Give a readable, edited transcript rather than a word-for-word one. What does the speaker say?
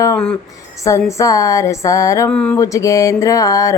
સંસાર સારં ભુજગેન્દ્રહારમ.